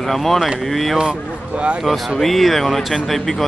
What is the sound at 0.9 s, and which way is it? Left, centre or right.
Speech, right.